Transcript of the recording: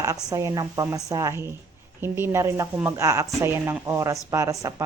Aksaya ng pamasahe. Hindi na rin ako mag-aaksaya ng oras para sa